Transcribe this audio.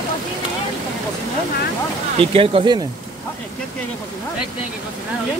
¿Y que él cocine? Ah, es que él tiene que cocinar. Él tiene que cocinar.